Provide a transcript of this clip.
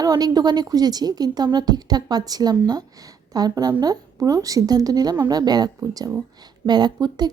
আরও অনেক দোকানে খুঁজেছি, কিন্তু আমরা ঠিকঠাক পাচ্ছিলাম না। তারপর আমরা পুরো সিদ্ধান্ত নিলাম আমরা ব্যারাকপুর যাব। ব্যারাকপুর থেকে।